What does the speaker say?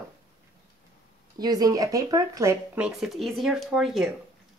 Using a paper clip makes it easier for you.